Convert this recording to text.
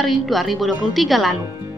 2023 lalu.